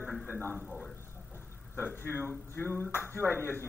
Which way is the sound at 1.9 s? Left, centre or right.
Left.